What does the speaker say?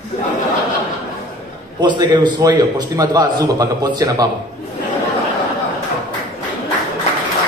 Posle ga je usvojio, pošto ima dva zuba, pa ga podsjeća na babu.